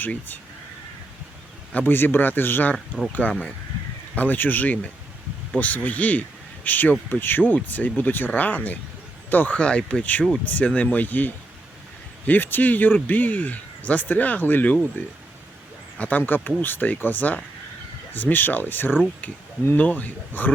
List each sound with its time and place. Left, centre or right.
0.0 s speech: left
1.7 s speech: left
16.0 s speech: left